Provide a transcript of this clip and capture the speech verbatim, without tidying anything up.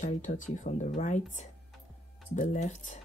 Taught you from the right to the left.